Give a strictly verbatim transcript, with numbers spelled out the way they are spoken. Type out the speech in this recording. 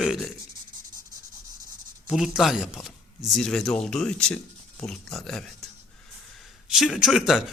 Bulutlar yapalım. Zirvede olduğu için bulutlar, evet. Şimdi çocuklar.